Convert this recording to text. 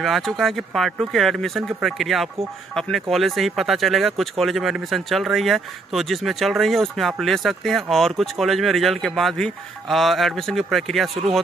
आ चुका है कि पार्ट 2 के एडमिशन की प्रक्रिया आपको अपने कॉलेज से ही पता चलेगा। कुछ कॉलेज में एडमिशन चल रही है तो जिसमें चल रही है उसमें आप ले सकते हैं, और कुछ कॉलेज में रिजल्ट के बाद भी एडमिशन की प्रक्रिया शुरू।